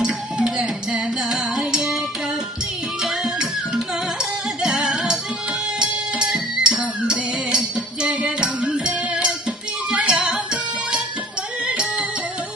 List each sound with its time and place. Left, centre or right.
0.0 s music: centre
3.0 s music: centre